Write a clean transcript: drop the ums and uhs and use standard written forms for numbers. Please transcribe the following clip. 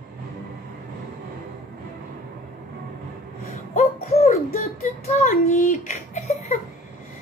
O kurde, Titanic!